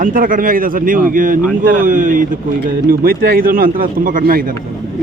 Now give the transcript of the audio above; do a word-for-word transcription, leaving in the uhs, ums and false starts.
ಅಂತರ ಕಡಿಮೆ ಆಗಿದೆ ಸರ್. ನೀವು ಈಗ ನಿಮಗೂ ಇದಕ್ಕೂ ಈಗ ನೀವು ಮೈತ್ರಿ ಆಗಿದ್ರು ಅಂತರ ತುಂಬ ಕಡಿಮೆ ಆಗಿದೆ ಸರ್.